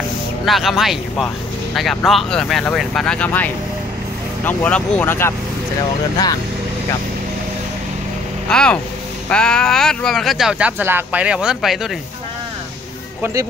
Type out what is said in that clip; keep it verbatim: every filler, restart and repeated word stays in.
หน้าคำให้บ่นะครับเนาะเออแม่นละเว้นบ้านนาคำให้ น้องบัวลำพูนะครับจะได้ออกเดินทางครับ เอ้าปาดว่ามันเขาเจ้าจับสลากไปแล้วเพราะท่านไปตัวนี้ คนที่